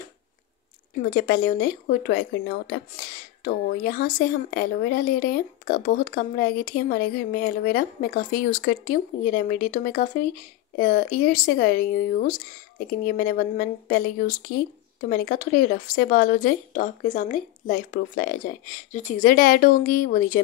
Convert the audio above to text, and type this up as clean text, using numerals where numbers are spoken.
मुझे पहले उन्हें खुद ट्राई करना होता है। तो यहाँ से हम एलोवेरा ले रहे हैं, बहुत कम रह गई थी हमारे घर में एलोवेरा, मैं काफ़ी यूज़ करती हूँ ये रेमेडी, तो मैं काफ़ी ईयर्स से कर रही हूँ यूज़, लेकिन ये मैंने 1 मंथ पहले यूज़ की, तो मैंने कहा थोड़े रफ़ से बाल हो जाए तो आपके सामने लाइव प्रूफ लाया जाए। जो चीज़ें ऐड होंगी वो नीचे।